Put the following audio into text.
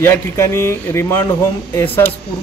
या ठिकाणी remand home एहसासपूर.